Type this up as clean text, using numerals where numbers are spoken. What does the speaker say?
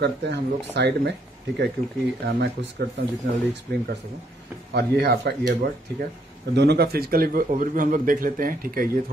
करते हैं हम लोग साइड में, ठीक है, क्योंकि मैं कोशिश करता हूँ जितना जल्दी एक्सप्लेन कर सकूँ। और ये है आपका ईयरबड, ठीक है। तो दोनों का फिजिकल ओवरव्यू हम लोग देख लेते हैं, ठीक है। ये।